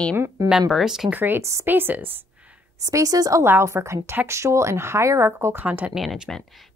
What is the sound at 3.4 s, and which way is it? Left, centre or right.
Speech, right.